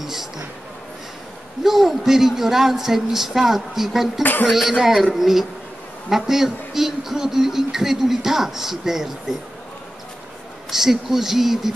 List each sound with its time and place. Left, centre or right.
0.0 s music: centre
1.6 s a man's voice: centre
4.2 s a man's voice: left
4.5 s a man's voice: centre
10.7 s a man's voice: centre